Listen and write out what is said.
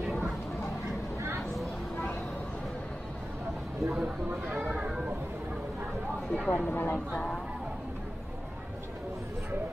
สีทองเป็นอะไรคะ?